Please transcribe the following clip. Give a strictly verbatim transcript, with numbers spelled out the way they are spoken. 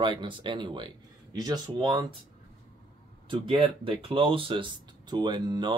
Brightness anyway. You just want to get the closest to a non